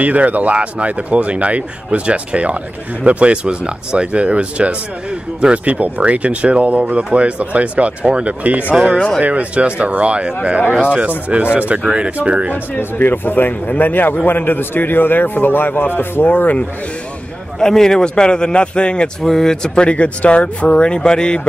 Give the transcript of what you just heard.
Be there the last night, the closing night was just chaotic. The place was nuts. Like, it was just, there was people breaking shit all over the place. The place got torn to pieces. Oh, really? It was just a riot, man. It was just a great experience. It was a beautiful thing. And then, yeah, we went into the studio there for the live off the floor, and I mean, it was better than nothing. It's a pretty good start for anybody.